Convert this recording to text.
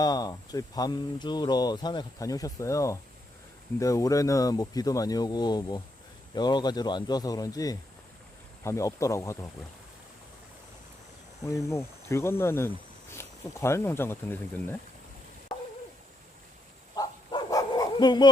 저희 밤 주러 산에 다녀오셨어요. 근데 올해는 뭐 비도 많이 오고 뭐 여러 가지로 안 좋아서 그런지 밤이 없더라고 하더라고요. 뭐 길 건너는 좀 과일 농장 같은 게 생겼네. 멍멍.